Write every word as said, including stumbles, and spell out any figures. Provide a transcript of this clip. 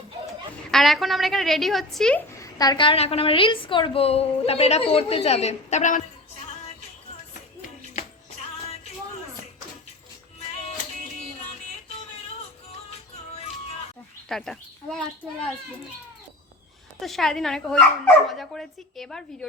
আর এখন আমরা এখানে রেডি হচ্ছি, তার কারণ এখন আমরা রিলস করব, তারপরে এরা পড়তে যাবে, তারপরে আমার টাটা। আবার রাত্রিবেলা আসবো। তো সারাদিন অনেক হই হুল্লোড় মজা করেছি, এবার ভিডিও।